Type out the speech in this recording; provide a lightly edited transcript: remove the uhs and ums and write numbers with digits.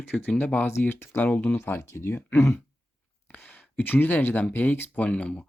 Kökünde bazı yırtıklar olduğunu fark ediyor. Üçüncü dereceden Px polinomu.